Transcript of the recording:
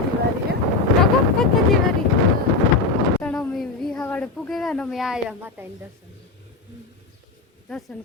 કાકો પદ્ધતિ વાળી. તણ અમે વિહાવાડે પૂગેલા ને અમે આયા માતાજીના દર્શન.